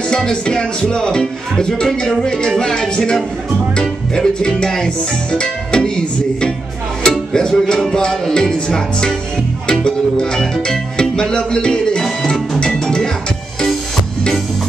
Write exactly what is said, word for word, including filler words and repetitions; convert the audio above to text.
On this dance floor as we bring you the reggae vibes, you know. Everything nice and easy. That's where we're gonna ball the ladies' hearts for a little while. My lovely lady, yeah.